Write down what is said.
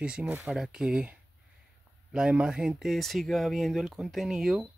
Muchísimo para que la demás gente siga viendo el contenido.